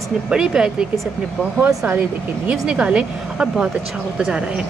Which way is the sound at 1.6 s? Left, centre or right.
Right.